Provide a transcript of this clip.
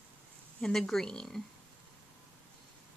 and the green.